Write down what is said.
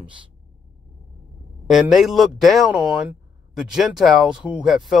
And they looked down on the Gentiles who had fell.